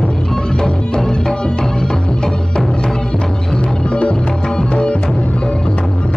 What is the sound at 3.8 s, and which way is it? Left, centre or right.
Music, left.